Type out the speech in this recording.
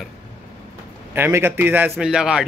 M31s मिल जाएगा।